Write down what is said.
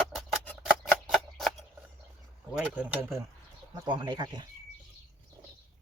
โอ้ยเพิงเพิงเพิง มาตองอันไหนคักเนี่ย